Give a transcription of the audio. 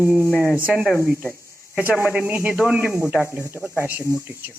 सेंधव मीठ आहे. ह्याच्यामध्ये मी हे 2 लिंबू टाकले होते बरं का, असे मोठे.